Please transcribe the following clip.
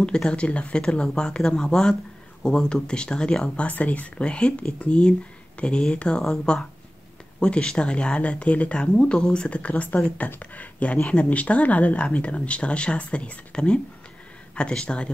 بتاخدي اللفات الأربعة كده مع بعض، وبرضو بتشتغلي 4 سلاسل، 1 2 3 4، وتشتغلي على تالت عمود غرزة ال cluster التالتة. يعني إحنا بنشتغل على الأعمدة ما بنشتغلش على السلاسل، تمام. هتشتغلي.